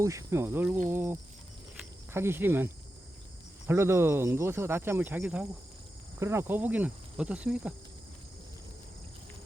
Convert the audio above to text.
싶으면 놀고 가기 싫으면 벌러덩 누워서 낮잠을 자기도 하고. 그러나 거북이는 어떻습니까?